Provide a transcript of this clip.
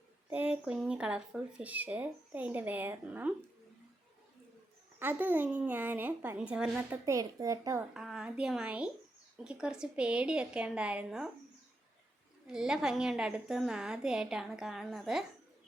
കുഞ്ഞ് colourful fish, അതിന്റെ വേറെണ്ണം. അത് കഴിഞ്ഞ് ഞാൻ പഞ്ചവർണ്ണത്തത്ത എടുത്തു കേട്ടോ. ആദ്യമായി എനിക്ക് കുറച്ച് പേടിയൊക്കെ ഉണ്ടായിരുന്നു. നല്ല ഭംഗിയുണ്ട്, അടുത്തുനിന്ന് ആദ്യമായിട്ടാണ് കാണുന്നത്.